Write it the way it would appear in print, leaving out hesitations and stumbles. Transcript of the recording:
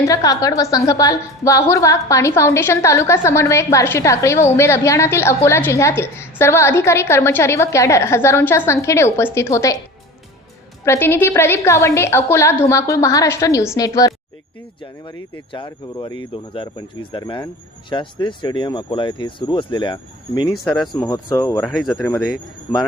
काकड व संघपाल वाहुर वाघ, पाणी फाउंडेशन तालुका समन्वयक बार्शी टाकळी व उमेद अभियानातील अकोला जिल्ह्यातील सर्व अधिकारी, कर्मचारी व कॅडर हजारोंच्या संख्येने उपस्थित होते. प्रतिनिधी प्रदीप गावंडे, अकोला, धुमाकूळ, महाराष्ट्र न्यूज नेटवर्क. 31 जानेवारी ते 4 फेब्रुवारी 2025 दरम्यान शास्त्री स्टेडियम, अकोला येथे सुरू असलेल्या मिनी सरस महोत्सव वऱ्हाडी जत्रेमध्ये.